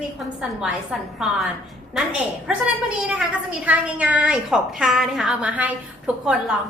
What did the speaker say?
มีความสั่นไหวสั่นคลอนนั่นเอง เพราะฉะนั้นวันนี้นะคะก็จะมีท่าง่ายๆ6ท่านะคะเอามาให้ทุกคนลอง